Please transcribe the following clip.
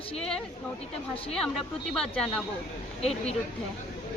নদীতে ভাসিয়ে আমরা প্রতিবাদ জানাবো এর বিরুদ্ধে।